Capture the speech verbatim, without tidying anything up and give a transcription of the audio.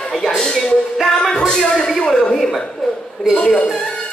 ขยันจริงมึง ด่ามันคนเดียวเดี๋ยวไปยุ่งอะไรกับพี่มันไม่ได้เรื่อง